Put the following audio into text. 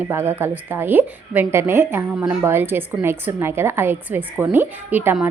బాగా కలుస్తాయి. వెంటనే మనం బాయిల్ చేసుకున్న ఎగ్స్ ఉన్నాయి కదా, ఆ ఎగ్స్ వేసుకొని ఈ టమాటా.